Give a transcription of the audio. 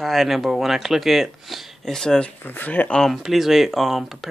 But when I click it, it says please wait, prepare.